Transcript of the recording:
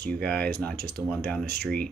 You guys, not just the one down the street.